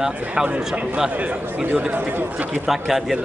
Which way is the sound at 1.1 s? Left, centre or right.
Right.